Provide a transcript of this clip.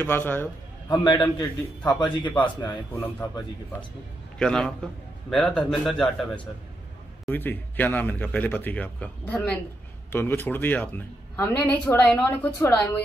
के पास आए हो? हम मैडम के थापा जी के पास में आए, पूनम थापा जी के पास में। क्या नाम है आपका? मेरा धर्मेंद्र जाटव है सर। हुई थी, क्या नाम है इनका पहले पति का आपका? धर्मेंद्र। तो उनको छोड़ दिया आपने? हमने नहीं छोड़ा, इन्होंने खुद छोड़ा है।